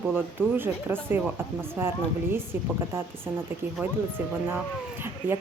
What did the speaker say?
Було дуже красиво, атмосферно в лісі покататися на такій гойдалці. Вона як